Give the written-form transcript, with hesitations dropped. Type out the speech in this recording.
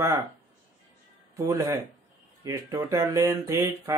पुल है। Its total length is